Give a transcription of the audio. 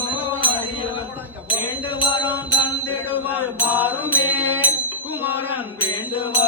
வேண்டுவரம் தந்திடுவர் பாருமே Kumaran வேண்டுவர்.